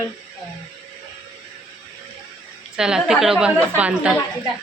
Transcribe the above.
चला, तिकडं बांधतात.